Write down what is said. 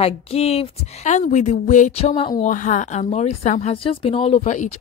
Her gift, and with the way Chioma Nwaoha and Maurice Sam has just been all over each